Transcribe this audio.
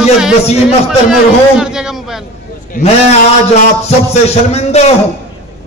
वसीम अख्तर मरहूम, मैं आज आप सबसे शर्मिंदा हूं।